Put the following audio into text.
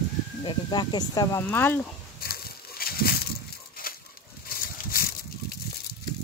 ¿Verdad que estaba malo?